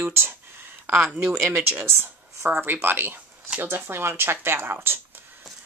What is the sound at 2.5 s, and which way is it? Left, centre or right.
Speech, right.